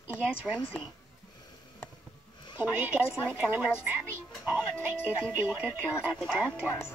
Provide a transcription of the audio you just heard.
Yes, Rosie. Can we go to McDonald's? If you be a good girl at the doctor's.